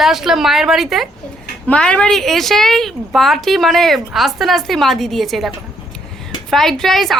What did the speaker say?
আসলাম মায়ের বাড়িতে। মায়ের বাড়ি এসেই বাটি মানে আস্তে না আস্তেই মা দিয়ে দিয়েছে, দেখো না ফ্রাইড রাইস।